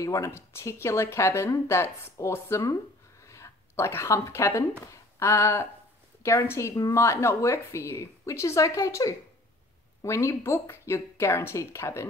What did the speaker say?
You want a particular cabin that's awesome, like a hump cabin, Guaranteed might not work for you, which is okay too. When you book your guaranteed cabin,